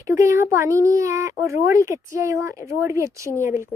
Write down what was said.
क्योंकि यहाँ पानी नहीं है और रोड ही कच्ची है, यहाँ रोड भी अच्छी नहीं है बिल्कुल।